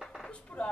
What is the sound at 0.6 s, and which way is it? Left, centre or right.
Speech, left.